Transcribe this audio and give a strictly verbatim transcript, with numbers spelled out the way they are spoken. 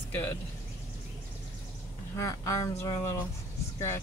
Good. Her arms are a little scratchy.